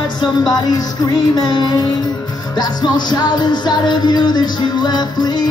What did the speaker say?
Somebody screaming, that small child inside of you that you left bleeding.